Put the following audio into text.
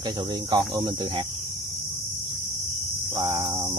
Cây sầu riêng con ôm lên từ hạt và.